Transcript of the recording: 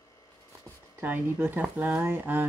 Tiny butterfly, and